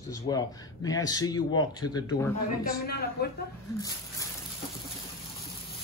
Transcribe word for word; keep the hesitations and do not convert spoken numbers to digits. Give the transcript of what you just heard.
As well. May I see you walk to the door, A ver, please? Camina a la puerta.